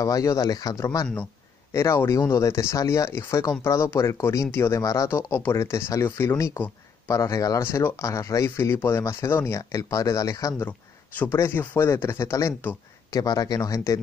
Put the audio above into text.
Caballo de Alejandro Magno. Era oriundo de Tesalia y fue comprado por el corintio Demarato o por el tesalio Filonico para regalárselo al rey Filipo de Macedonia, el padre de Alejandro. Su precio fue de 13 talentos, que para que nos